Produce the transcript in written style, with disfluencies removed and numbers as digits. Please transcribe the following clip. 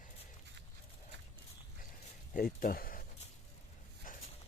এই তো।